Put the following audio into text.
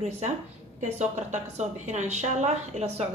Markay soo kartaa kasoo bixina insha Allah, ila socda.